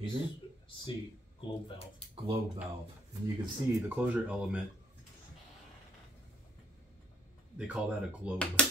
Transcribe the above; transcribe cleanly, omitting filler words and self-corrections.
Adrian? C, globe valve. Globe valve. And you can see the closure element, they call that a globe.